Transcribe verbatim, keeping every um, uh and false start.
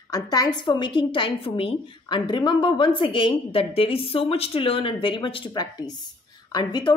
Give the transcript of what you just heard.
And thanks for making time for me. And remember once again that there is so much to learn and very much to practice. And without